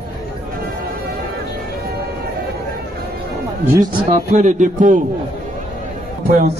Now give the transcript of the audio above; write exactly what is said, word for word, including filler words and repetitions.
Juste après le dépôt.